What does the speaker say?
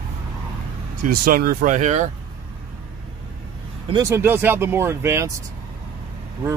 See the sunroof right here. And this one does have the more advanced rear